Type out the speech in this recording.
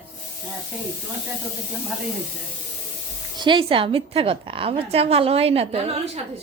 হ্যাঁ, সেই তোমার চা তো দেখলাম ভালোই হয়েছে। সেই চা মিথ্যা কথা, আমার চা ভালো হয় না তো।